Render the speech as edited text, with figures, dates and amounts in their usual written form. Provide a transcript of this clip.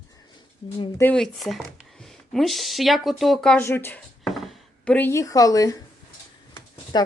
Дивіться. Ми ж, як ото кажуть, приїхали. Так.